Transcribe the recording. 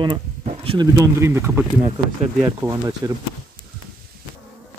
Sonra şunu bir dondurayım da kapatayım arkadaşlar. Diğer kovanda açarım.